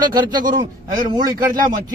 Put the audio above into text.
खर्च करून अगर मूळ इकडल्या मच्छी.